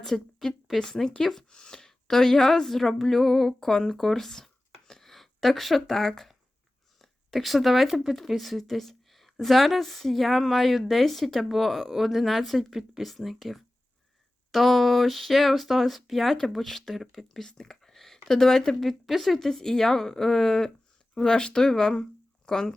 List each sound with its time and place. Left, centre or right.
0.3 s a sound: centre
0.8 s a woman's voice: centre
8.1 s speech: centre
18.8 s a woman's voice: centre